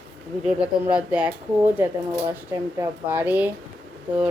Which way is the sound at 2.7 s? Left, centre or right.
Centre.